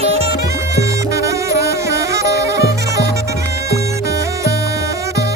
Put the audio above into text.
(no speech)